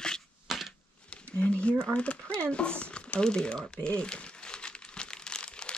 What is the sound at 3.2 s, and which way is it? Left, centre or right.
Crumpling, centre.